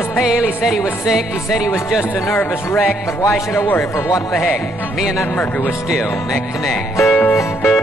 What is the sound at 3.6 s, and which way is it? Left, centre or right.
Speech, left.